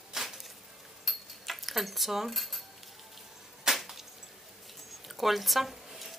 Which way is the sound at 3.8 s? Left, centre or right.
Centre.